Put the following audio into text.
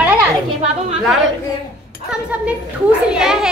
जा रखे हैं पापा वहाँ। हम सब ने ठूस लिया है।